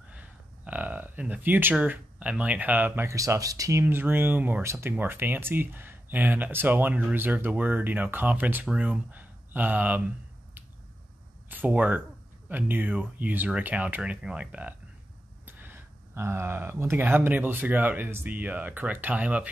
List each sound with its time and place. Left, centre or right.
0.1 s speech: right
3.1 s speech: right
3.8 s speech: right
11.4 s speech: right
15.4 s a sound: right
17.0 s speech: right